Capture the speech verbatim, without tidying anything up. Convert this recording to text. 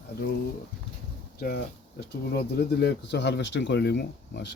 আর এটা একটু রোদরে দিলে কিছু হারভেস্টিং করে লিমু।